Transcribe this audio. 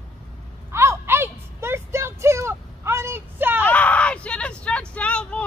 Oh, 8! There's still 2 on each side. Ah, I should have stretched out more.